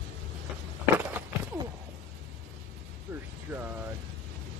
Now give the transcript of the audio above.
First try.